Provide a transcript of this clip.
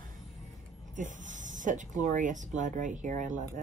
This is such glorious blood right here. I love it.